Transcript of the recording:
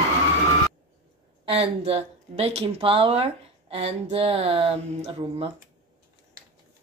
And baking powder and rum.